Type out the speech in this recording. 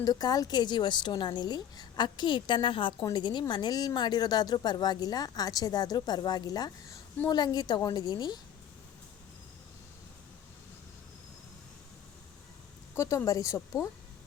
ಒಂದು 1/4 kg ಅಷ್ಟು ನಾನಿಲ್ಲಿ ಅಕ್ಕಿ ಹಿಟ್ಟನ್ನು ಹಾಕ್ಕೊಂಡಿದ್ದೀನಿ. ಮನೇಲಿ ಮಾಡಿರೋದಾದರೂ ಪರವಾಗಿಲ್ಲ, ಆಚೆದಾದರೂ ಪರವಾಗಿಲ್ಲ. ಮೂಲಂಗಿ ತೊಗೊಂಡಿದ್ದೀನಿ, ಕೊತ್ತಂಬರಿ ಸೊಪ್ಪು.